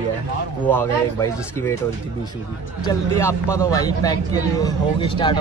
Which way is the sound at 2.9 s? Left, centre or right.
Centre.